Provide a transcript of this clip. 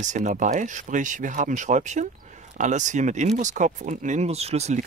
Bisschen dabei, sprich wir haben Schräubchen, alles hier mit Inbuskopf und ein Inbusschlüssel liegt.